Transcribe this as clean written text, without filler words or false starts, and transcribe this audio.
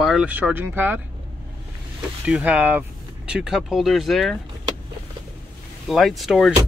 Wireless charging pad. Do have two cup holders there. Light storage.